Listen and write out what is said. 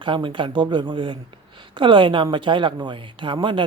ครั้งเป็นการพบโดยบังเอิญ ก็เลยนำมาใช้หลักหน่วย ถามว่าใน